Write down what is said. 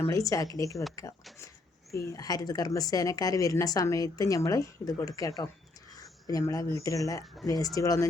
നമ്മൾ ഈ ചാക്കിലേക്ക് വെക്കുക. ഈ ഹരിത കർമ്മസേനക്കാർ വരുന്ന സമയത്ത് നമ്മൾ ഇത് കൊടുക്കുക കേട്ടോ. അപ്പോൾ നമ്മളെ വീട്ടിലുള്ള വേസ്റ്റുകളൊന്നും.